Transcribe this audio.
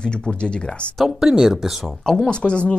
vídeo por dia de graça. Então, primeiro, pessoal, algumas coisas